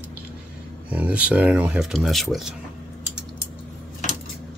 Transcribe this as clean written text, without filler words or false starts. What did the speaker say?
And this side I don't have to mess with.